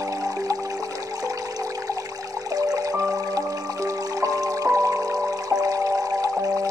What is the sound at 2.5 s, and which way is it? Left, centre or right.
Music, right.